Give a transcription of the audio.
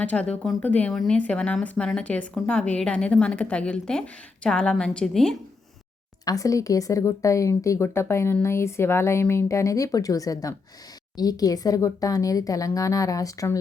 చదువుకుంటూ దేవుణ్ణి శివనామ స్మరణ చేసుకుంటూ ఆ వేడి అనేది మనకు తగిలితే చాలా మంచిది. అసలు ఈ కీసరగుట్ట ఏంటి, గుట్ట పైన ఉన్న ఈ శివాలయం ఏంటి అనేది ఇప్పుడు చూసేద్దాం. ఈ కీసరగుట్ట అనేది తెలంగాణ రాష్ట్రం.